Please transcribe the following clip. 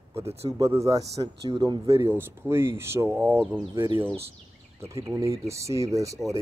But the two brothers I sent you them videos, please show all them videos. The people need to see this or they